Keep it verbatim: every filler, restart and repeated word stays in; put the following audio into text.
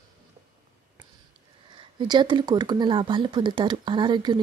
విద్యార్థులు కోరుకున్న లాభాలను పొందుతారు. అనారోగ్యం.